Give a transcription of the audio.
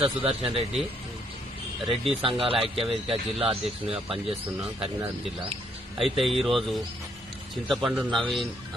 సుదర్శన్ రెడ్డి, రెడ్డి సంఘాల ఐక్యవేదిక జిల్లా అధ్యక్షునిగా పనిచేస్తున్నాను, కరీంనగర్ జిల్లా. అయితే ఈరోజు చింతపండు నవీన్.